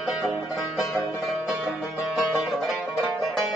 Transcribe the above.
(no speech)